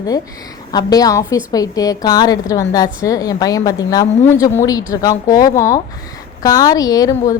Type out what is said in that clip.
அப்படியே ஆஃபீஸ் போயிட்டு கார் எடுத்துகிட்டு வந்தாச்சு. என் பையன் பார்த்தீங்களா மூஞ்ச மூடிக்கிட்டு இருக்கான், கோபம். கார் ஏறும்போது.